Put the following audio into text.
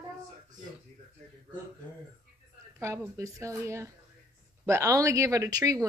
Good girl. Probably so, yeah. But I only give her the treat when.